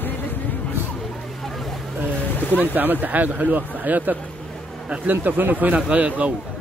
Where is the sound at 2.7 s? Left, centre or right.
Right.